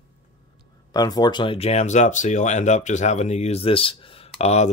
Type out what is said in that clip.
But unfortunately, it jams up, so you'll end up just having to use this, the